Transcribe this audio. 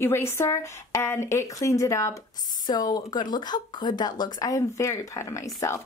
eraser, and it cleaned it up so good. Look how good that looks. I am very proud of myself.